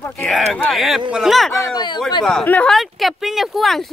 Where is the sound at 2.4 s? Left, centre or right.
Centre.